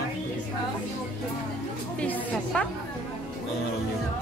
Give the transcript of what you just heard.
Fish sapa?